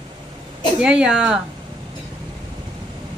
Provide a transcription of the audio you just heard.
ஏய்யா?